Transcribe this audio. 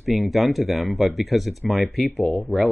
Being done to them, but because it's my people,